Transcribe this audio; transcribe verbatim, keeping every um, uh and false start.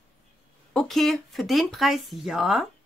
Okay, für den Preis ja.